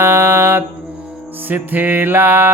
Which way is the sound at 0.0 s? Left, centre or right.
Right.